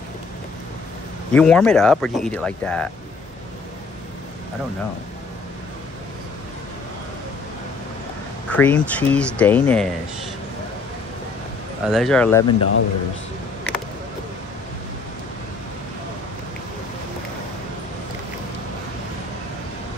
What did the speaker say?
You warm it up or do you eat it like that? I don't know. Cream cheese Danish. Those are $11.